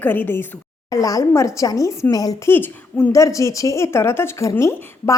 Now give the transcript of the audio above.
કરી દઈશું. લાલ મરચાંની સ્મેલથી જ ઉંદર જે છે એ તરત જ ઘરની બહાર.